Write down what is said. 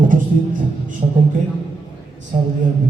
উপস্থিত সকলকে শারদীয়।